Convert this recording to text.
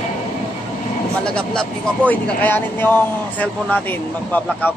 Malagablab, di ko po, hindi kakayanin yung cellphone natin, magpa-blackout.